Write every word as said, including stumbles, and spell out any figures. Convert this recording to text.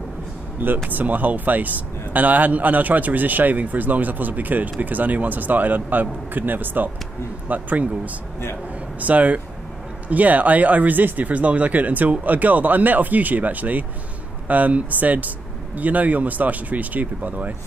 look to my whole face. Yeah. And I hadn't, and I tried to resist shaving for as long as I possibly could because I knew once I started, I, I could never stop. Mm. Like Pringles. Yeah. So, yeah, I, I resisted for as long as I could until a girl that I met off YouTube actually um, said, "You know your moustache looks really stupid, by the way."